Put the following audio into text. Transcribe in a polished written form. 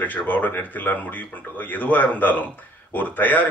லட்சம் ரூபாவோட நிறுத்திடலான்னு முடிவு பண்ணுறதோ, எதுவாக இருந்தாலும் ஒரு தயாரிப்பு.